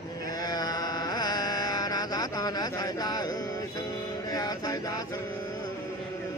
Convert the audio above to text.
Na za ta na sai za ư sư đe sai za sư.